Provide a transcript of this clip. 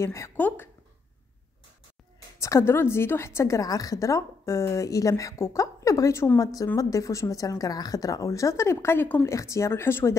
محكوك. تقدروا تزيدوا حتى قرعه خضراء إلى محكوكه، الا بغيتو ما تضيفوش مثلا قرعه خضراء او الجزر، يبقى لكم الاختيار. الحشوه.